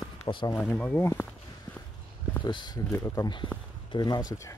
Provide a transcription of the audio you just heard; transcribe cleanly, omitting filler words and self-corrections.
По самое не могу. То есть где-то там 13.